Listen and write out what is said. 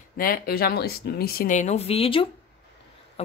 Né? Eu já me ensinei no vídeo.